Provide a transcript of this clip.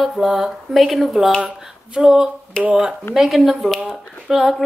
Vlog, making the vlog, vlog, vlog, making the vlog, vlog.